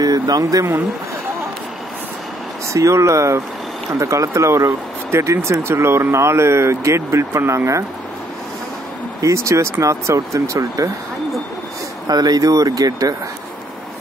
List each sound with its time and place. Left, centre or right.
0.0 s a sound: right
2.7 s speech: right
9.2 s speech: right
12.1 s speech: right